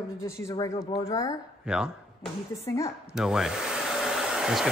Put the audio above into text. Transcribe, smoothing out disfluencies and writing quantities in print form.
To just use a regular blow dryer. Yeah. And heat this thing up. No way. It's